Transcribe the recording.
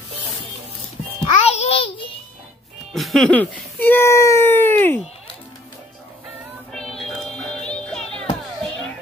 Yay!